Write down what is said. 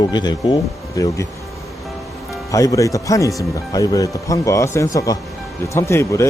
오게 되고, 이제 여기 바이브레이터 판이 있습니다. 바이브레이터 판과 센서가 이제 턴테이블에